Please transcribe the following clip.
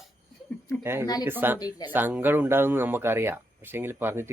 ഇവർക്ക് സങ്കടം ഉണ്ടാകുമെന്ന് നമുക്കറിയാം. പക്ഷേങ്കിൽ പറഞ്ഞിട്ട്.